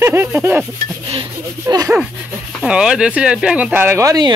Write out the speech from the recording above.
Olha, desse jeito perguntaram agora.